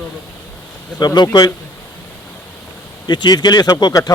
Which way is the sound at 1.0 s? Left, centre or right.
Left.